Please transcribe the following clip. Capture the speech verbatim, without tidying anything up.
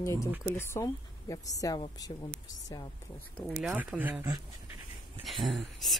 Этим колесом я вся вообще, вон вся просто уляпанная. Все.